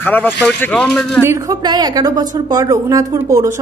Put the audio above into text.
খারাপ রাস্তা হচ্ছে কি? দীর্ঘ প্রায় 11 বছর পর রঘুনাথপুর পৌরসভা।